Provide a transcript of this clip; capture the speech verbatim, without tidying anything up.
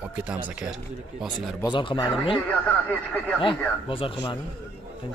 Olib ketamiz aka. Bosinglar. Bozor qilmadimmi? Ha, bozor qilmadim.